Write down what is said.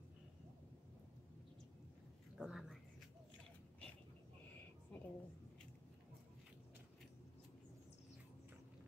Gumama. Aduh.